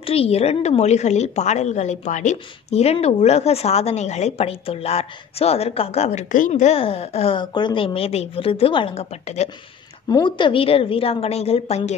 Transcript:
102 மொழிகளில் பாடல்களை பாடி 2 உலக சாதனைகளை படைத்துள்ளார். ஸோ அதற்காக அவருக்கு இந்த குழந்தை மேதை விருது வழங்கப்பட்டது. மூத்த வீரர் வீராங்கனைகள் பங்கேற்ற.